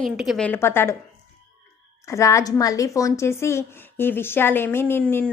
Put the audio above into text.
ఇంటికి వెళ్ళిపోతాడు. రాజ్ మళ్ళీ ఫోన్ చేసి ఈ విషయాలేమీ నేను నిన్ను